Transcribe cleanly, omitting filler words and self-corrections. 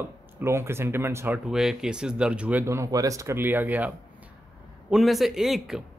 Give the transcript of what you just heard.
लोगों के sentiments hurt हुए, केसेस दर्ज हुए, दोनों को अरेस्ट कर लिया गया। उनमें से एक